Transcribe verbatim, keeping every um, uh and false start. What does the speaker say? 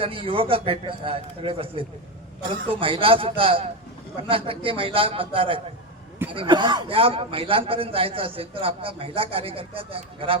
आणि युवकच भेट अं, सगळे बसलेत, परंतु महिला सुद्धा पन्नास टक्के महिला मतदार आहेत आणि म्हणून त्या महिलांपर्यंत जायचं असेल तर आपल्या महिला कार्यकर्त्या त्या घरा.